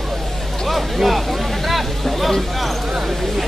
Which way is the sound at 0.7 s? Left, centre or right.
Centre.